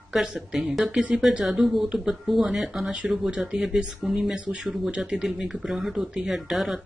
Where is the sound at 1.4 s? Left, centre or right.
Centre.